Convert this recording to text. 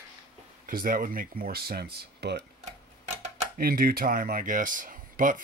Because that would make more sense. But in due time, I guess. But